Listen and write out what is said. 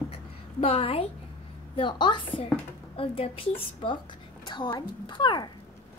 By the author of the Peace Book, Todd Parr.